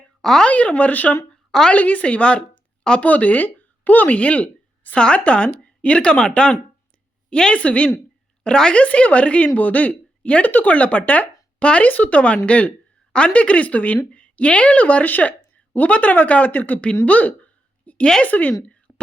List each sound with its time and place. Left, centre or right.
0.2 s speech: centre
0.4 s speech: left
1.3 s a sound: centre
1.7 s speech: left
17.1 s a sound: left
18.2 s speech: left
18.9 s whispering: left